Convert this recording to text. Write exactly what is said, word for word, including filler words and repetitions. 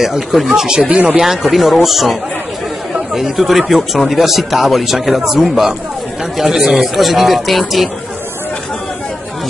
Alcolici, c'è vino bianco, vino rosso e di tutto di più. Sono diversi tavoli, c'è anche la zumba e tante altre cose divertenti.